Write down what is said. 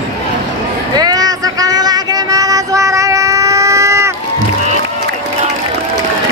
Ya, sekali lagi mana suaranya?